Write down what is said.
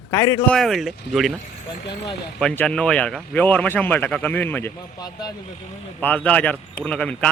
काय रेट लावाय वेळले जोडीना? 95,000. 95,000 का? व्यवहार मग 100% कमी होईल म्हणजे. मग 5-10 रुपये कमी. 5-10 हजार पूर्ण कमी.